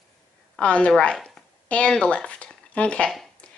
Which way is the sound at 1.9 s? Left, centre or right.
Left.